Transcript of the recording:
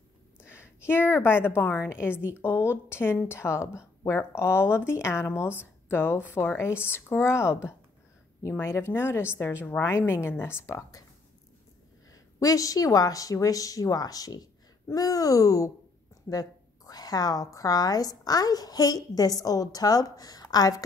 Here by the barn is the old tin tub where all of the animals go for a scrub. You might have noticed there's rhyming in this book. Wishy-washy, wishy-washy. Moo, the cow cries. I hate this old tub. I've